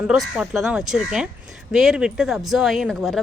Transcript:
Rose பாட்டில் தான் வச்சுருக்கேன். வேர் விட்டு அது அப்சர்வ் ஆகி எனக்கு வர்ற.